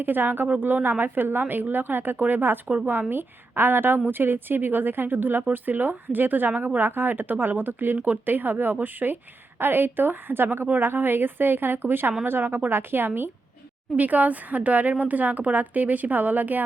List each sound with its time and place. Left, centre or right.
0.0 s a woman's voice: right
13.9 s speech: right